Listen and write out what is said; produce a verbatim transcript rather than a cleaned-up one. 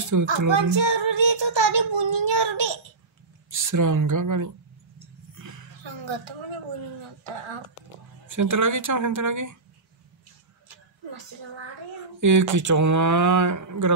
Tuh, Apaan sih Rudi itu tadi bunyinya, Rudi? Serangga kali. Serangga temennya bunyinya tak. Senter lagi, Cong, senter lagi. Masih kemarin. Ih, kicong mah gerak.